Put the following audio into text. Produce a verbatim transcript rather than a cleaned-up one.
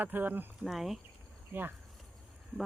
ระเทิน ไหน เนี่ย